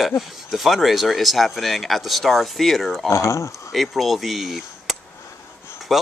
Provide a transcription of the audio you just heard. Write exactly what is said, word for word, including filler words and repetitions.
The fundraiser is happening at the Star Theater on Uh-huh. April the twelfth.